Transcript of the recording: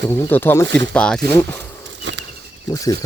ตัวเงินตัวทองมันกินปลาที่มัน บ่สึก